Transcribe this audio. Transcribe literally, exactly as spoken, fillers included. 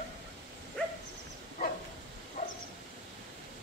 (no speech)